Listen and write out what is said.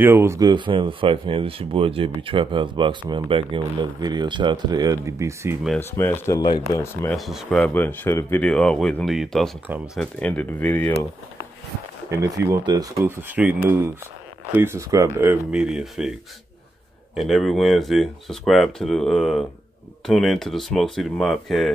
Yo, what's good, fans of Fight Fans? It's your boy JB Trap House Boxing, man. I'm back in with another video. Shout out to the LDBC, man. Smash that like button, smash the subscribe button, share the video always, and leave your thoughts and comments at the end of the video. And if you want the exclusive street news, please subscribe to Urban Media Fix. And every Wednesday, subscribe to the, tune in to the Smoke City Mobcast.